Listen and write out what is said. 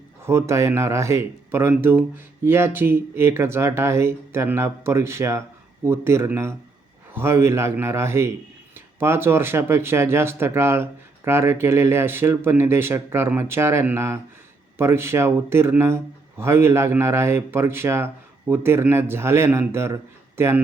होता येणार आहे. परंतु याची एकच अट आहे, त्यांना परीक्षा उत्तीर्ण व्हावी लागणार आहे. 5 वर्षापेक्षा जास्त काळ कार्य केलेल्या शिल्पनिदेशक कर्मचाऱ्यांना परीक्षा उत्तीर्ण व्हावी लागणार आहे. परीक्षा उत्तीर्ण झाल्यानंतर त्यांना.